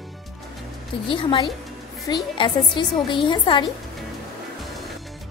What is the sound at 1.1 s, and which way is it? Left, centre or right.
A woman's voice, left.